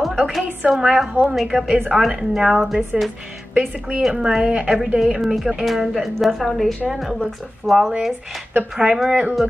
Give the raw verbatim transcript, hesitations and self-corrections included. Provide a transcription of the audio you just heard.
Okay, so my whole makeup is on now. This is basically my everyday makeup, and the foundation looks flawless. The primer looks